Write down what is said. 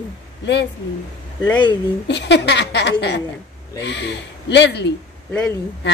Leslie. Lady. Lady. Leslie. Leli.